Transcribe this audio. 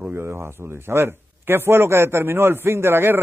Rubio de ojos azules dice, a ver, ¿qué fue lo que determinó el fin de la guerra?